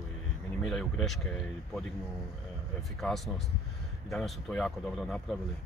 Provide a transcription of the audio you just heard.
I minimiraju greške i podignu efikasnost. I danas su to jako dobro napravili.